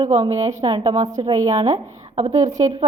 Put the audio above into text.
കോമ്പിനേഷനാണ് കേട്ടോ, must try ആണ്. അപ്പോൾ തീർച്ചയായിട്ടും.